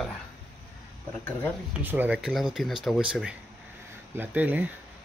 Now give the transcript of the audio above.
Para cargar, incluso la de aquel lado tiene hasta USB. La tele.